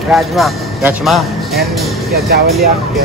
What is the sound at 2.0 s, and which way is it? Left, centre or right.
Speech, right.